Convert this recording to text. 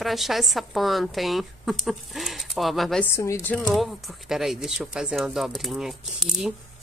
Pra achar essa ponta, hein? Ó, mas vai sumir de novo, porque... Peraí, deixa eu fazer uma dobrinha aqui.